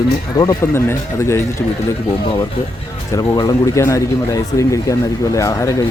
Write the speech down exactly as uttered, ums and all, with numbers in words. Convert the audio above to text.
അതോടൊപ്പം തന്നെ അത് കഴിഞ്ഞിട്ട് വീട്ടിലേക്ക് പോകുമ്പോൾ അവർക്ക് ചിലപ്പോൾ വെള്ളം കുടിക്കാനായിരിക്കും, അല്ലെങ്കിൽ ഐസ്ക്രീം കഴിക്കാനായിരിക്കും, അല്ലെങ്കിൽ ആഹാരം കഴിക്കാൻ.